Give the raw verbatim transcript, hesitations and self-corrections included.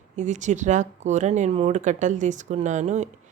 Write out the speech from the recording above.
ఇది చిర్రాకు కూర. నేను మూడు కట్టలు తీసుకున్నాను.